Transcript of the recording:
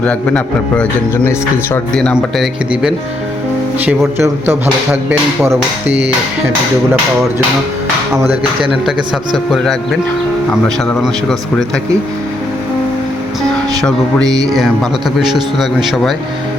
রাখবেন, আপনার প্রয়োজনের জন্য স্ক্রিনশট দিয়ে নাম্বারটা রেখে দিবেন। সে পর্যন্ত ভালো থাকবেন। পরবর্তী ভিডিওগুলো পাওয়ার জন্য আমাদেরকে চ্যানেলটাকে সাবস্ক্রাইব করে রাখবেন। আমরা সারা বাংলাদেশে কাজ করে থাকি। সর্বোপরি ভালো থাকবেন, সুস্থ থাকবেন সবাই।